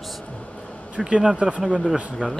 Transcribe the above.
Türkiye'nin her tarafına gönderiyorsunuz galiba.